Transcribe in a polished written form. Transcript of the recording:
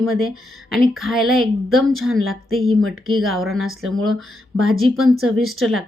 मध्ये आणि खायला एकदम छान लागते ही मटकी. गावरान असल्यामुळं भाजी पण चविष्ट लागते.